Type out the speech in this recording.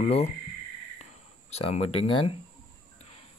Sama dengan.